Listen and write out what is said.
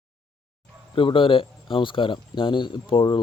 പ്രിയപ്പെട്ടവരെ നമസ്കാരം. ഞാൻ ഇപ്പോൾ.